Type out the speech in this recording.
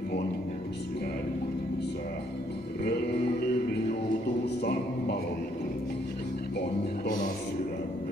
On yksinänsä. Relli riutuu sammaloituu, ontona sydämen.